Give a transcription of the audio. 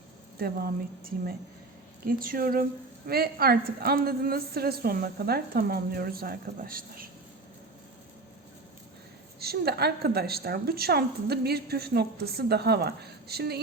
Devam ettiğime geçiyorum ve artık anladığınız sıra sonuna kadar tamamlıyoruz arkadaşlar. Şimdi arkadaşlar bu çantada bir püf noktası daha var. Şimdi.